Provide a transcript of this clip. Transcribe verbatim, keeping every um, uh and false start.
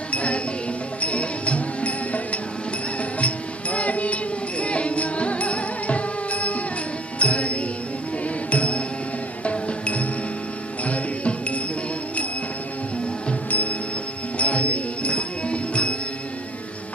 हरिमुखे म्हणा, हरिमुखे म्हणा, हरिमुखे म्हणा, हरिमुखे म्हणा, हरिमुखे.